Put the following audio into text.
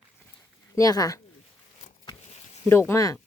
เนี่ยค่ะ ดกมาก